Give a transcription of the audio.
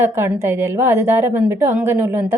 ಕಾಣ್ತಾ ಇದೆ ಅಲ್ವಾ, ಅದು ದಾರ ಬಂದ್ಬಿಟ್ಟು ಅಂಗನೂಲು ಅಂತ.